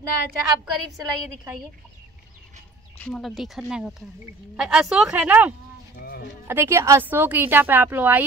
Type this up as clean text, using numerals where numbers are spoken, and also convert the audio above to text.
ना अच्छा, आप करीब से लाइए, दिखाइए। मतलब दिखत नहीं होता। अशोक है ना? देखिए अशोक ईटा पे आप लोग आइए।